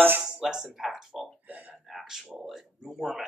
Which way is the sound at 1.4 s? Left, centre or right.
Right.